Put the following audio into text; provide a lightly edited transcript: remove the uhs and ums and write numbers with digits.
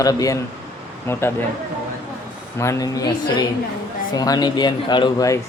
મારા બેન, મોટા બેન, માનનીય શ્રી સુહાનીબેન કાળુભાઈ.